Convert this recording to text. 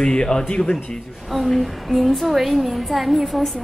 所以第一个问题就是，您作为一名在蜜蜂行。